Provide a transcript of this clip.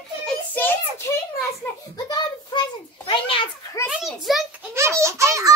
And Santa came last night. Look at all the presents. Right now it's Christmas. And he ate.